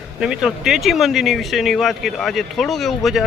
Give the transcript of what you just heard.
અને મિત્રો, તેજી મંદીની વિશેની વાત કરીએ તો આજે થોડુંક એવું બજાર.